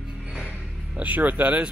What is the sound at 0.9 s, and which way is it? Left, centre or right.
Speech, right.